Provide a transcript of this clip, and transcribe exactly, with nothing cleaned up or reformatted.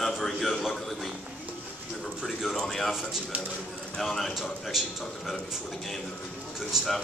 Not very good. Luckily, we, we were pretty good on the offensive end. And Al and I talked, actually talked about it before the game that we couldn't stop.